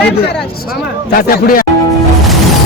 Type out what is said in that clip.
तात्या पुढे.